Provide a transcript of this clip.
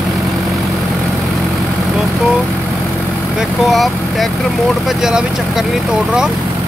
दोस्तों देखो आप, ट्रैक्टर मोड़ पे जरा भी चक्कर नहीं तोड़ रहा।